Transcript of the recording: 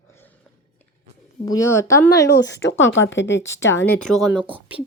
무려 딴 말로 수족관 카페인데 진짜 안에 들어가면 커피.